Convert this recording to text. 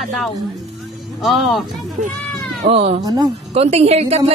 Daw. Oh. Oh. Ano? Konting haircut lang.